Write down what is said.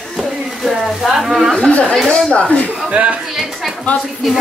Lisa, ga jij maar. Ja.